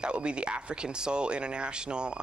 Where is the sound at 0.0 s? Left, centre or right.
Right.